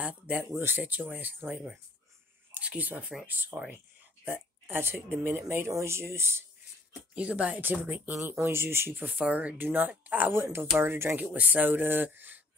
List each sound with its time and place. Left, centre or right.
0.0 s speech: centre
0.5 s speech: right
7.2 s speech: centre
8.2 s speech: right
9.0 s speech: right
11.1 s speech: right